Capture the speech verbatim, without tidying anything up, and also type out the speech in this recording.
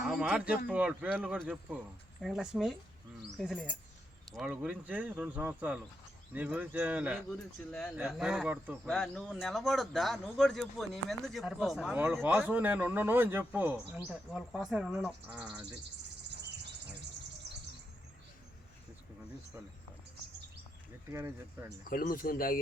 ఆ మాట చెప్పు, వాళ్ళ పేర్లు కూడా చెప్పు. వెంకటలక్ష్మి, ఉమ్. పెంచలయ్య. వాళ్ళ గురించి రెండు సంవత్సరాలు, నీ గురించి ఏమీ లే. నీ గురించి లే, లే. ఎప్పుడైనా కొడుతూ బా, నువ్వు నిలబడొద్దా? నువ్వు కూడా చెప్పు, నీ మీద చెప్పుకో. మా వాళ్ళ కోసం నేను ఉండను అని చెప్పు. అంతే, వాళ్ళ కోసం నేను ఉండను. ఆ, అది అది. తీసుకో, తీసుకోలే, గట్టిగానే చెప్పాడు. కళ్ళు మూసుకొని తాగి.